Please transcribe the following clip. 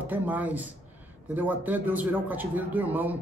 Até mais, entendeu? Até Deus virar o cativeiro do irmão.